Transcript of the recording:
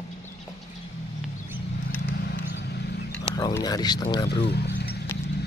Rong nyari setengah, bro.